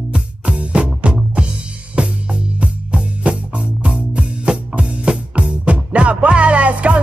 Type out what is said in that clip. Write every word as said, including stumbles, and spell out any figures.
No puedes con.